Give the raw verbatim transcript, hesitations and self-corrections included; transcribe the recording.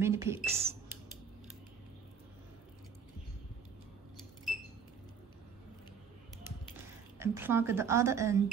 MiniPIX. And plug the other end.